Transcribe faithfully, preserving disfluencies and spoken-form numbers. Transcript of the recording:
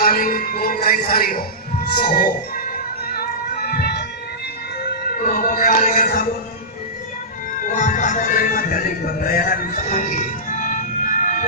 Bongkaing sarira saha kelompok kaliyan sampun wantah wonten ing madyaning bebrayanan semangke.